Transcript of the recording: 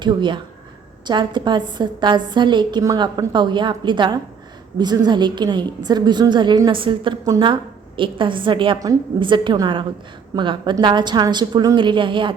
ठेवूया. 4 ते 5 तास झाले की मग आपण पाहूया आपली डाळ भिजून झाली की नाही. जर भिजून झालेली नसेल तर पुन्हा 1 तासासाठी आपण भिजत ठेवणार आहोत. मग आपण डाळ छान अशी फुलून गेलेली आहे.